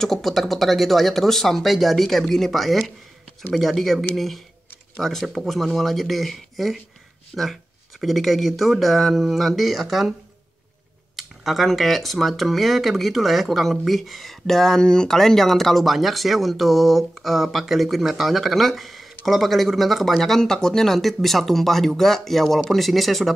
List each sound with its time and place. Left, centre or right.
0.0 s speech: centre
11.1 s speech: centre